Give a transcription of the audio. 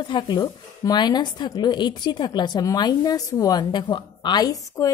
থাকলো, মাইনাস থাকলো, এই থ্রি থাকলো। আচ্ছা, মাইনাস ওয়ান, দেখো, I square.